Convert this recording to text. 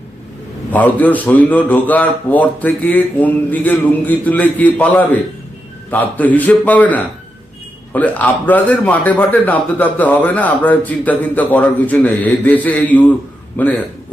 ভারতীয় সৈন্য ঢোকার পর থেকে কোন দিকে লুঙ্গি তুলে কে পালাবে তার তো হিসেব পাবে না। ফলে আপনাদের মাঠে ফাটে নামতে টামতে হবে না, আপনাদের চিন্তা ফিন্তা করার কিছু নেই। এই দেশে এই মানে।